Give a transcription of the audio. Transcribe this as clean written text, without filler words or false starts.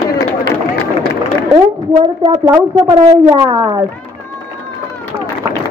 Un fuerte aplauso para ellas.